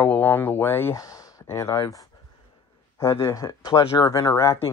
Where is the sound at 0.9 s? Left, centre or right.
Left.